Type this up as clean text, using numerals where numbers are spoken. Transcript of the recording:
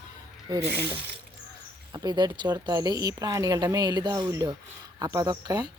വരും കണ്ടോ. അപ്പോൾ ഇതടിച്ചു കൊടുത്താൽ ഈ പ്രാണികളുടെ മേലിതാവുമല്ലോ, അപ്പോൾ അതൊക്കെ.